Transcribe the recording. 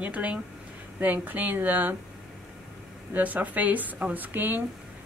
Needling, then clean the surface of the skin.